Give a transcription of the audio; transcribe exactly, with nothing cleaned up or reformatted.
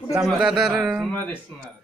Damda dar.